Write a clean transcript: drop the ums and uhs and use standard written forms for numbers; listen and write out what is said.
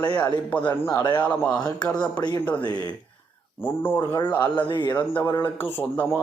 அளிப்பதன் அடையாளமாக கருதப்படுகின்றது. முன்னோர்கள் அல்லது இறந்தவர்களுக்கு சொந்தமான.